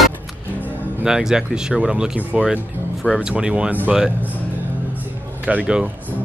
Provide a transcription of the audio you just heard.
Not exactly sure what I'm looking for in Forever 21, but got to go.